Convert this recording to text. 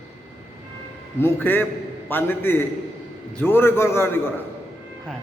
মুখে পানি দিয়ে জোরে গড়গড়ানি করা। হ্যাঁ।